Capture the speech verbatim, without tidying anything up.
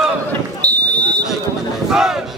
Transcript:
Strike number.